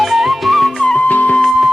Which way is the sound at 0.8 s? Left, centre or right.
Centre.